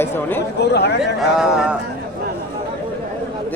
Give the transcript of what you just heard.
উনি।